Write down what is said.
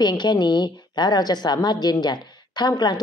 พียงแค่นี้แล้วเราจะสามารถยืนหยัดท่ามกลาง